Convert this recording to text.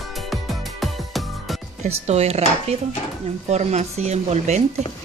Esto es rápido, en forma así envolvente.